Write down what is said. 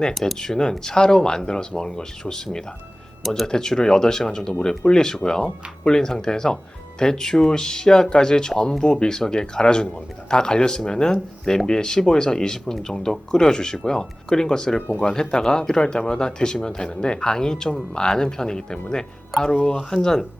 대추는 차로 만들어서 먹는 것이 좋습니다. 먼저 대추를 8시간 정도 물에 불리시고요. 불린 상태에서 대추 씨앗까지 전부 믹서기에 갈아주는 겁니다. 다 갈렸으면은 냄비에 15에서 20분 정도 끓여주시고요. 끓인 것을 보관했다가 필요할 때마다 드시면 되는데 당이 좀 많은 편이기 때문에 하루 한 잔